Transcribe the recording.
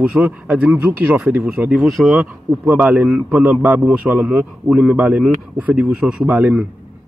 Devosyon, a di m di w kijan w ap fè devosyon. Devosyon an, ou pran balèn, pandan babou bonswa lanmò, ou limen balèn ou, ou fè devosyon sou balèn ou.